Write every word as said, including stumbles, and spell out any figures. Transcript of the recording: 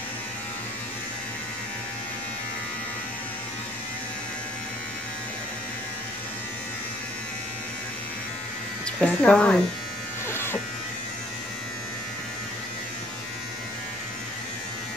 It's back It's not on. on.